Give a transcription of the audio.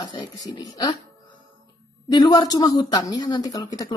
Saya ke sini. Di luar cuma hutan ya, nanti kalau kita keluar.